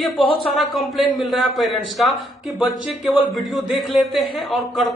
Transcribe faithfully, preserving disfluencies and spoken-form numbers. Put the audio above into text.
ये बहुत सारा कंप्लेन मिल रहा है पेरेंट्स का कि बच्चे केवल वीडियो देख लेते हैं और करते।